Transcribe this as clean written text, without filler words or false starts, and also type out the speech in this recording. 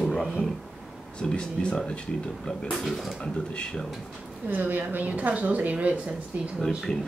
Rough. So these are actually the blood vessels under the shell. Yeah, when you touch those areas, it's sensitive. Very painful.